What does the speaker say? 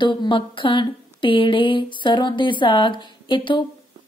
مکھن، پیڑے، سروں دے ساگ ایتھوں۔